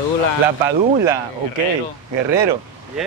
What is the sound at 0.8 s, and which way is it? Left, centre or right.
Speech, centre.